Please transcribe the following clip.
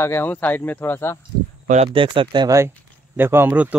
आ गया हूँ साइड में थोड़ा सा, और आप देख सकते हैं भाई, देखो अमरूद।